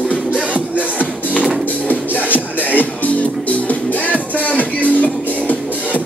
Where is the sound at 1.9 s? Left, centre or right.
Left.